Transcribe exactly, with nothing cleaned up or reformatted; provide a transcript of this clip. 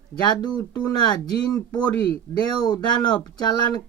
জাদু টুনা, জিন পরি, দেও দানব, চালান।